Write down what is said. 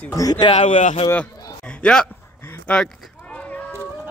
Yeah, I will. Yep. All right.